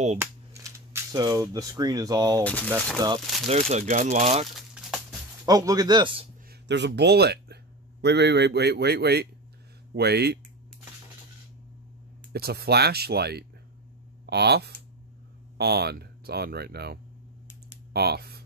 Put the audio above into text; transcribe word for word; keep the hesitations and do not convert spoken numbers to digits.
Old. So the screen is all messed up. There's a gun lock. Oh, look at this. There's a bullet. Wait, wait, wait, wait, wait, wait. Wait. It's a flashlight. Off. On. It's on right now. Off.